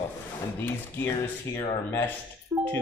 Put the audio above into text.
And these gears here are meshed to